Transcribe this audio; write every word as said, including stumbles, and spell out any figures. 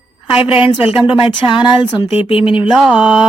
Hi friends, welcome to my channel Sumathi P mini vlog.